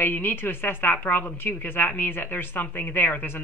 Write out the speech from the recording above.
You need to assess that problem too, because that means that there's something there. There's an